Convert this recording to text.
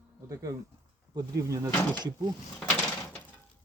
Отаке подрібнює на таку щепу.